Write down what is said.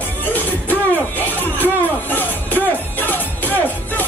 2, 2, 2, 2.